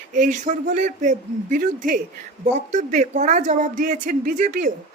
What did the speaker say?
এই শোরগোলের বিরুদ্ধে বক্তব্যে কড়া জবাব দিয়েছেন বিজেপিও।